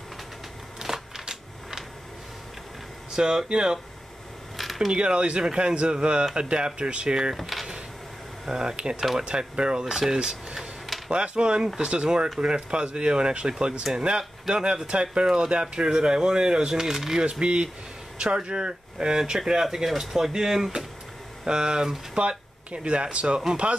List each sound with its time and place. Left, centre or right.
0.7 s a sound: centre
3.2 s speech: centre
4.9 s speech: right
7.3 s speech: centre
8.5 s speech: centre
15.2 s speech: centre
17.2 s speech: right